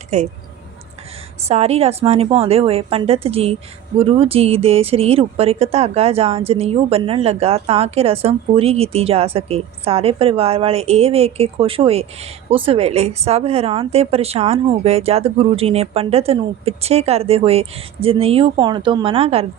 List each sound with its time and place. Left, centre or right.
0.1 s a woman's voice: right
1.5 s a woman's voice: right